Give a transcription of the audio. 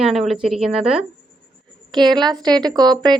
ആണ് വിളിച്ചിരിക്കുന്നത്. Kerala state cooperative.